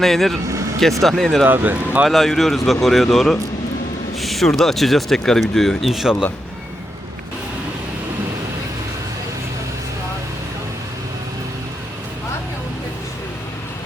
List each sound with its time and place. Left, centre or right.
0.0 s speech: centre
1.5 s speech: right
2.0 s speech: centre